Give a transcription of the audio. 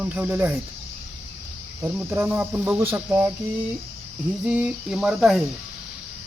ठेवलेले आहेत. तर मित्रांनो, आपण बघू शकता की ही जी इमारत आहे.